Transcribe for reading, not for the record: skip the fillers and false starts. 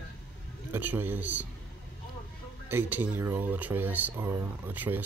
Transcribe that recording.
Atreus, 18-year-old Atreus, or Atreus.